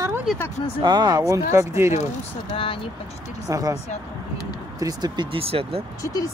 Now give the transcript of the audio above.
Народе так называют. А, он как дерево. Таруса, да, они по 450 рублей идут. 350, да? 400.